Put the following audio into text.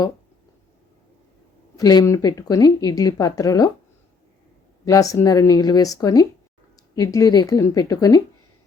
ఫ్లేమ్ను పెట్టుకొని ఇడ్లీ పాత్రలో గ్లాసున్నర నీళ్ళు వేసుకొని ఇడ్లీ రేకులను పెట్టుకొని.